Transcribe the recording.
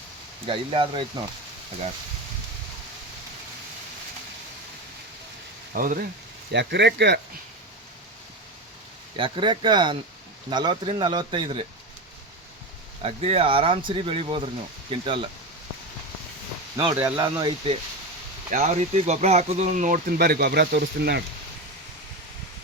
ಈಗ ಇಲ್ಲೇ ಆದ್ರೂ ಐತಿ ನೋಡ್ರಿ. ಹಾಗಾದ್ರೆ ಹೌದ್ರಿ, ಎಕರೆಕ್ಕೆ 40ರಿಂದ 45 ರೀ. ಅಗ್ದಿ ಆರಾಮ್ ಸರಿ ಬೆಳಿಬೋದು ರೀ ನೀವು ಕ್ವಿಂಟಲ್. ನೋಡ್ರಿ, ಎಲ್ಲಾನು ಐತಿ. ಯಾವ ರೀತಿ ಗೊಬ್ಬರ ಹಾಕೋದು ನೋಡ್ತೀನಿ ಬರ್ರಿ, ಗೊಬ್ಬರ ತೋರಿಸ್ತೀನಿ ನೋಡ್ರಿ.